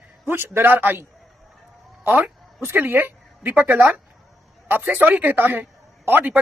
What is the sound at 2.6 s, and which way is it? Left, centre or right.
A man's voice, right.